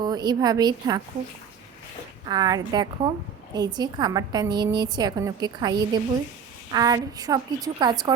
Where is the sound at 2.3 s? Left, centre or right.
Centre.